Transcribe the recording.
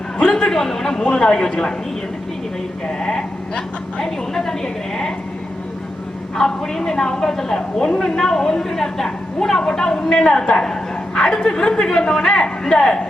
விருந்துக்கு வந்தவன 3 நாளைக்கு வச்சுக்கலாம். நீ எதுக்கு நீ வைக்க? நீ உன்னை தாண்டி கேட்கிறேன் அப்படின்னு நான் உங்களை சொல்ல, ஒண்ணுன்னா ஒன்றுன்னு அர்த்தம், ஊனா போட்டா உன்னுன்னு அர்த்தம். அடுத்து விருந்துக்கு வந்தவனே இந்த